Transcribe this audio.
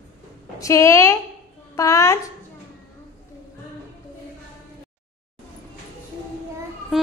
6 5।